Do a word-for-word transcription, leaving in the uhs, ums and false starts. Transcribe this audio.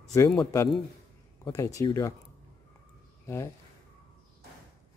Dưới một tấn có thể chịu được. Đấy.